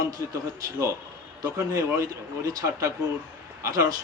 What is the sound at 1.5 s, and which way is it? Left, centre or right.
A man's voice, right.